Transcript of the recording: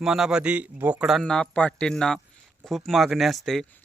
उस्मानाबादी बोकडांना, पाटींना खूप मागणी असते.